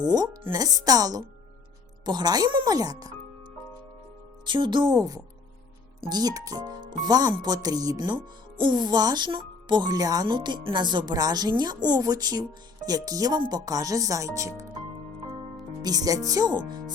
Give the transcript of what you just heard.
Не стало. Пограємо, малята? Чудово! Дітки, вам потрібно уважно поглянути на зображення овочів, які вам покаже зайчик. Після цього